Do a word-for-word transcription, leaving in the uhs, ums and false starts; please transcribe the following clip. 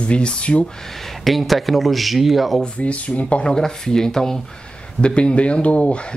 Vício em tecnologia ou vício em pornografia. Então, dependendo.